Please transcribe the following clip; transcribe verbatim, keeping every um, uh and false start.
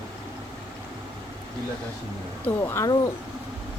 দুই লাখ আশি। তো আরও।